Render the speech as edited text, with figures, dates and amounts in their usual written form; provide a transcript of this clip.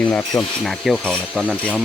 นึงแล้วครับ ช่วงหน้าเกี่ยวข้าวแล้ว ตอนนั้นที่เฮา